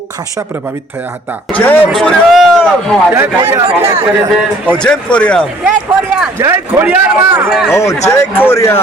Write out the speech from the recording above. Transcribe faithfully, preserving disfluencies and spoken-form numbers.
ખાસા પ્રભાવિત થયા હતા. જય ખોડિયાર! જય ખોડિયાર! ઓ જય ખોડિયાર! જય ખોડિયાર! જય ખોડિયાર! ઓ જય ખોડિયાર!